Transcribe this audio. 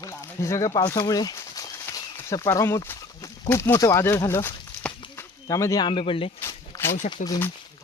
हे सगळं पावसामुळे असं परवा खूप मोठं वादळ झालं, त्यामध्ये आंबे पडले, पाहू शकता तुम्ही.